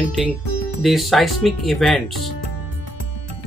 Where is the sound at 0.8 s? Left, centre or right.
Centre.